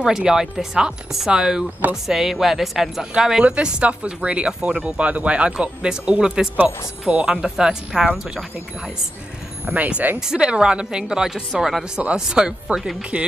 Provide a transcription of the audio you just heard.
Already eyed this up, so we'll see where this ends up going. All of this stuff was really affordable, by the way. I got all of this box for under £30, which I think that is amazing. This is a bit of a random thing, but I just saw it and I just thought that was so freaking cute.